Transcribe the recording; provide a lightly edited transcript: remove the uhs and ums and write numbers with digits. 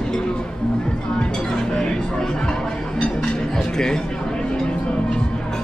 Okay.